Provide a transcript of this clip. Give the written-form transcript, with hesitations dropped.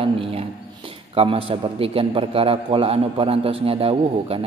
Niat. Kama sapertikeun perkara qala anu parantos ngadawuh kana.